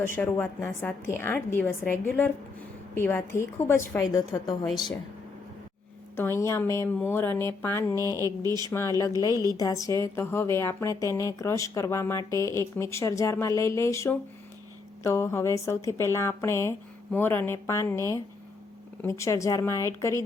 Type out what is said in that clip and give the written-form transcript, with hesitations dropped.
તો શરૂઆતના 7થી 8 દિવસ રેગ્યુલર પીવાથી ખૂબ જ ફાયદો થતો હોય છે. તો અહીંયા મેં મોર અને પાનને એક ડીશમાં અલગ લઈ લીધા છે. તો હવે આપણે તેને ક્રશ કરવા માટે એક મિક્સર જારમાં લઈ લઈશું. તો હવે સૌથી પહેલાં આપણે મોર અને પાનને મિક્સર જારમાં એડ કરી.